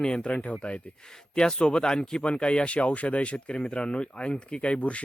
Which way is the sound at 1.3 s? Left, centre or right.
Left.